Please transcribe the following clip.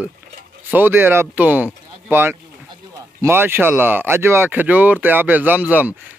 سعودی عرب توں۔ ماشاءاللہ، اجوا کھجور تے آب زمزم۔